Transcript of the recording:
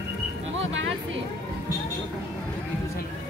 वो बाहर से।